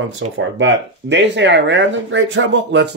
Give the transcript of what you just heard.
And so forth. But they say Iran's in great trouble. Let's